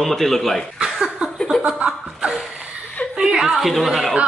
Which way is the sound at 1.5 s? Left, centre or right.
Centre.